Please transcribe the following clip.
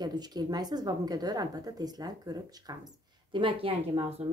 Duch kelmaysiz va bunga doir albatta testlar ko'rib chiqamiz. Demak, yangi mavzumiz.